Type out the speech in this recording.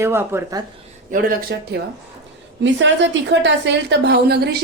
वापरतात, एवढं लक्षात ठेवा. मिसळ जर तिखट असेल तर भावनगरी.